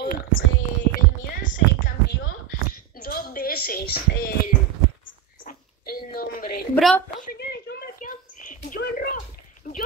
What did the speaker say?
El Milan se cambió dos veces el nombre. Bro. No, señores, yo me quedo. Yo.